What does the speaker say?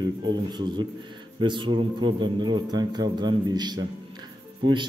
Olumsuzluk ve sorun problemleri ortadan kaldıran bir işlem. Bu işlem